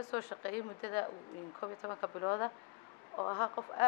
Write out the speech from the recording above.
Soo shaqeeyay muddada 11-ka bilooda oo ahaa qof.